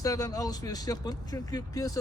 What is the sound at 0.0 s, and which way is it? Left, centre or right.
Speech, centre.